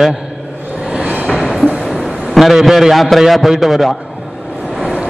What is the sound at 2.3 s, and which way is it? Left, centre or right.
A man's voice, centre.